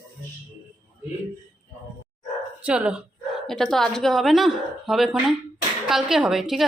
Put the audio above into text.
চলো, এটা তো আজকে হবে না, হবে ওখানে কালকে হবে, ঠিক আছে।